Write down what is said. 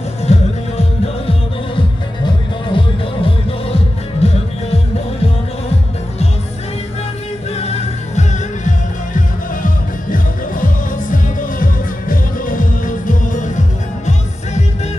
Ben yana yana, hayda hayda hayda, ben yana yana. Dost senin derdinden ben yana yana, yana dost, yana dost. Dost senin.